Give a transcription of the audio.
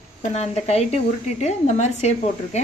இப்போ நான் இந்த கைட்டு உருட்டிட்டு இந்த மாதிரி சேப் போட்டிருக்கேன்.